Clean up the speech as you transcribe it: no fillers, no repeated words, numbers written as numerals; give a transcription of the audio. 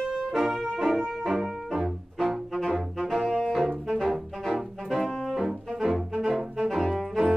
(no speech)